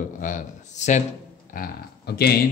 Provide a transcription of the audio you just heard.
Set again.